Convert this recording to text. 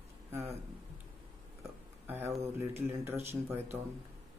I have little interest in Python.